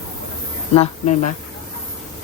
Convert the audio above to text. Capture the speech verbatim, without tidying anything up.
นะแม่นไหม